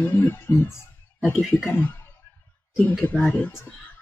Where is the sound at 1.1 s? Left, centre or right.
Left.